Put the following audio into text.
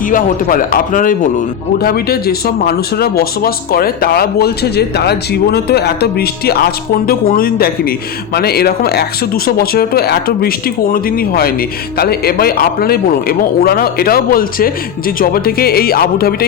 কী বা হতে পারে আপনারাই বলুন। আবুধাবিতে যেসব মানুষেরা বসবাস করে তারা বলছে যে তারা জীবনে তো এত বৃষ্টি আজ পর্যন্ত কোনোদিন দেখেনি, মানে এরকম 100-200 বছরে তো এত বৃষ্টি কোনোদিনই হয়নি। তাহলে এবার আপনারাই বলুন। এবং ওনারা এটাও বলছে যে যবে থেকে এই আবুধাবিতে